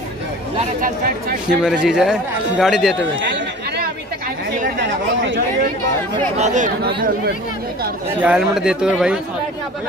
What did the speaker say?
ये मेरे जीजा है गाड़ी देते हुए, ये हेलमेट देते हुए भाई।